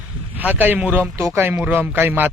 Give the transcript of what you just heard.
हा काही मुरम, तो काही मुरम, काही माती.